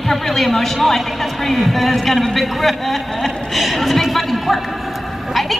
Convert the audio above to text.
Appropriately emotional. I think that's kind of a big, it's a big fucking quirk. I think.